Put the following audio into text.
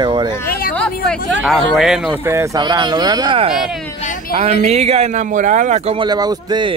Peores. Ah, bueno, ustedes sabrán, ¿lo verdad? Amiga enamorada, ¿cómo le va a usted?